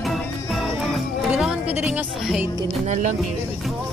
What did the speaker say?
Ganahan ko diri nga side kay nanalamig.